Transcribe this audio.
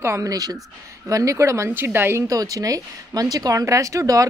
Combinations. ఇవన్నీ కూడా మంచి డైయింగ్తో వచ్చినాయి, మంచి కాంట్రాస్ట్ డార్క్.